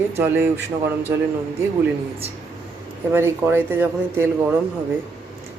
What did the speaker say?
জলে, উষ্ণ গরম জলে নুন দিয়ে গুলে নিয়েছি। এবার এই কড়াইতে যখনই তেল গরম হবে,